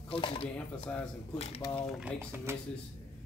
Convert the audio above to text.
Coach has been emphasizing push the ball, make some misses.